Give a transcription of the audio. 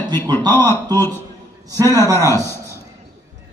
Ametlikult avatud, sellepärast.